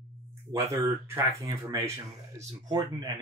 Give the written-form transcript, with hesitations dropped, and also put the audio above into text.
Weather tracking information is important and